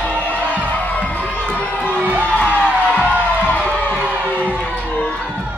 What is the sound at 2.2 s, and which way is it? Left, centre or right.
Music, left.